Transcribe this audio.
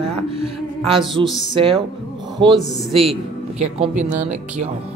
Azul céu rosé, porque é combinando aqui, ó.